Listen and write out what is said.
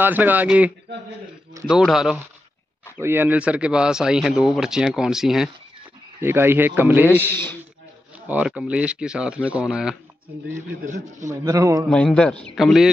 हाथ लगा के दो उठा लो। तो ये अनिल सर के पास आई हैं दो पर्चियाँ, कौन सी हैं? एक आई है कमलेश, और कमलेश के साथ में कौन आया? संदीप, इधर महेंद्र। कमलेश।